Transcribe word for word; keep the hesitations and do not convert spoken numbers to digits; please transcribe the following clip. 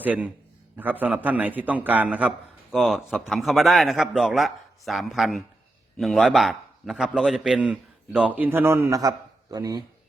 ซ็นต์นะครับสำหรับท่านไหนที่ต้องการนะครับ ก็สอบถามเข้ามาได้นะครับ ดอกละ สามพันหนึ่งร้อย บาทนะครับแล้วก็จะเป็นดอกอินทนนท์นะครับ ตัวนี้